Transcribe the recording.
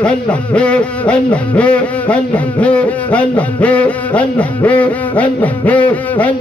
Allah Allah Allah Allah Allah Allah.